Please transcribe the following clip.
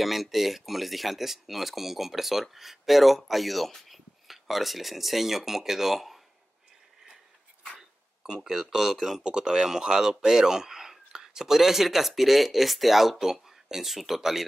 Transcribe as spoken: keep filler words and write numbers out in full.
Obviamente, como les dije antes, no es como un compresor, pero ayudó. Ahora sí les enseño cómo quedó. Cómo quedó todo, quedó un poco todavía mojado, pero se podría decir que aspiré este auto en su totalidad.